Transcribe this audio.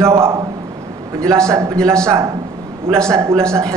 Jawab, penjelasan-penjelasan, ulasan-ulasan.